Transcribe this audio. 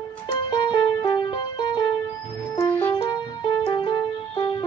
(no speech)